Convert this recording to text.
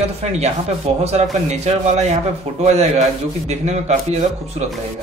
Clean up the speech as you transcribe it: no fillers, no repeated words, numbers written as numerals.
तो फ्रेंड यहाँ पे बहुत सारा आपका नेचर वाला यहाँ पे फोटो आ जाएगा जो कि देखने में काफी ज्यादा खूबसूरत लगेगा।